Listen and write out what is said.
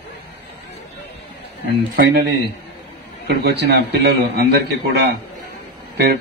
And finally ఇక్కడికి వచ్చిన పిల్లలు అందరికీ కూడా పేరు.